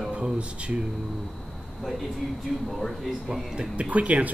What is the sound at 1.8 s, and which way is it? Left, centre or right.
Speech, centre.